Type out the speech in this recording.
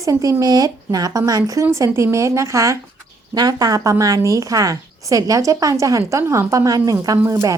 เซนติเมตรหนาประมาณครึ่งเซนติเมตรนะคะ หน้าตาประมาณนี้ค่ะ เสร็จแล้วเจ๊ปานจะหั่นต้นหอมประมาณ1กำมือแบบ